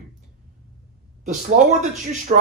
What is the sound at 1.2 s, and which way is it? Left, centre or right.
Speech, right.